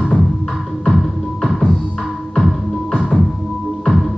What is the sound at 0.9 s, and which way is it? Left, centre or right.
Music, centre.